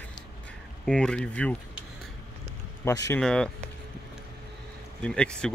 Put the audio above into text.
Un review. Mașină din ex.